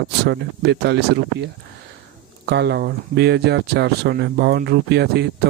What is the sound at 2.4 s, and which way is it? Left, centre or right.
Speech, right.